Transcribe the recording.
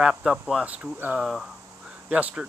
Wrapped up